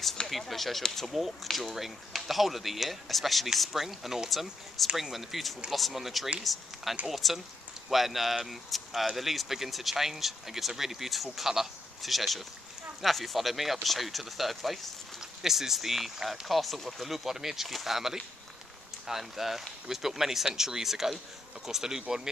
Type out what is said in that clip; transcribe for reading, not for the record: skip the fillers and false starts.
For the people of Rzeszów to walk during the whole of the year, especially spring and autumn. Spring when the beautiful blossom on the trees, and autumn when the leaves begin to change and gives a really beautiful colour to Rzeszów. Now if you follow me, I will show you to the third place. This is the castle of the Lubomirski family, and it was built many centuries ago. Of course, the